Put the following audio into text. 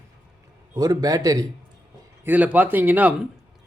ஒரு பேட்டரி. இதில் பார்த்தீங்கன்னா